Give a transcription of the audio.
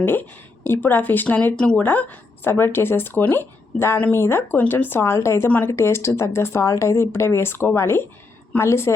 ఇప్పుడు ఆ ఫిష్ అన్నిటిని కూడా సపరేట్ చేసేసుకొని దాని మీద కొంచెం సాల్ట్ అయితే మనకి టేస్ట్ తగ్గ సాల్ట్ అయితే ఇప్పుడే వేసుకోవాలి. మళ్ళీ.